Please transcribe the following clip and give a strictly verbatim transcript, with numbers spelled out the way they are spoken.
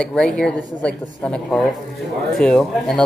Like right here, this is like the stomach part too, and the